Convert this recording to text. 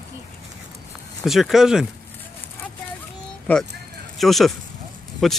It's your cousin. Joseph. What's